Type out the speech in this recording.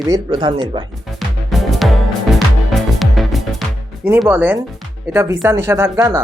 প্রধান নির্বাহী। তিনি বলেন, এটা ভিসা নিষেধাজ্ঞা না।